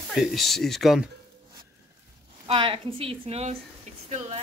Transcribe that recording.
It's gone. I can see its nose. It's still there.